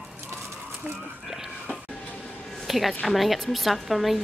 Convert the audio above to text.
Okay guys, I'm gonna get some stuff, but I'm gonna